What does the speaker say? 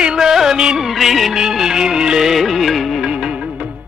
நான் இன்றி நீ இல்லை.